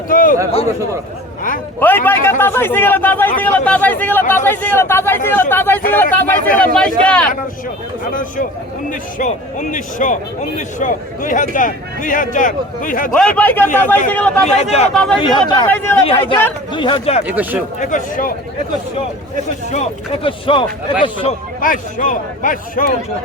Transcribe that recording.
ওই পাইকার তাজা এসে গেল, তাজা এসে গেল, তাজা এসে গেল, তাজা এসে গেল, তাজা এসে গেল, তাজা এসে গেল, তাজা এসে গেল পাইকার। 1800, 1800, 1900, 1900, 1900, 2000, 2000, 2000। ওই পাইকার তাজা এসে গেল, তাজা এসে গেল, তাজা এসে গেল, তাজা এসে গেল পাইকার। 2000, 2100, 2100, 2100, 2100, 2100, 2100, 2200, 2200।